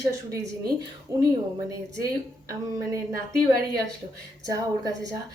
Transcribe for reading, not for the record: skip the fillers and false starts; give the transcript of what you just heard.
শাশুড়ি যিনি, উনিও মানে যেই মানে নাতি বাড়ি আসলো, যা ওর কাছে যা।